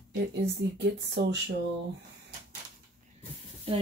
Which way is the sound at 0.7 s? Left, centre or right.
Right.